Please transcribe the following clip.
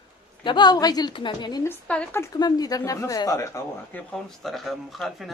دابا هو غيدير الكمام، يعني نفس الطريقة الكمام اللي درنا. نفس الطريقة، هو كيبقاو نفس الطريقة مخالفين.